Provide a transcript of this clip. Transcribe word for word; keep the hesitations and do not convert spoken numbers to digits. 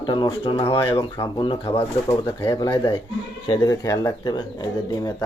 নষ্ট না হয় এবং সম্পূর্ণ খাবার যদি কবুতর খেয়ে ফেলাই দেয়, সেদিকে খেয়াল রাখতে হবে। এই যে ডিমে।